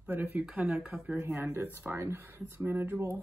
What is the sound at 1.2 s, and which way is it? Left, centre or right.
Speech, right.